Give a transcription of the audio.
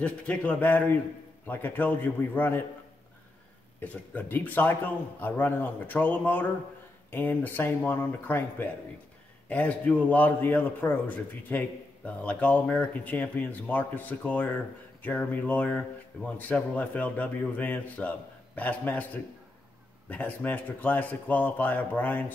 This particular battery, like I told you, we run it. It's a deep cycle. I run it on the trolling motor and the same one on the crank battery, as do a lot of the other pros. If you take like All-American champions Marcus Sequoia, Jeremy Lawyer, they won several FLW events, Bassmaster Classic qualifier Brian